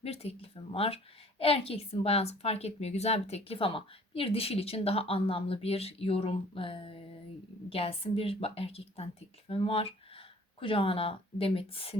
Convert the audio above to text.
Bir teklifim var. Erkeksin bayansın fark etmiyor. Güzel bir teklif ama bir dişil için daha anlamlı bir yorum gelsin. Bir erkekten teklifim var. Kucağına demet.